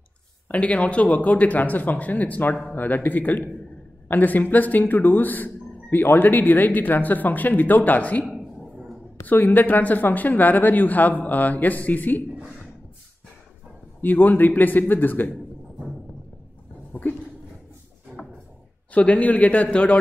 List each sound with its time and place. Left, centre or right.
0.5 s speech: left
14.0 s speech: left
18.9 s speech: left